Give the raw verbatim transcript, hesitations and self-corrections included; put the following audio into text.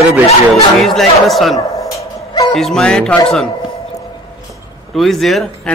मैंने देख लिया He is like my son. He is my third son. Two is there. And.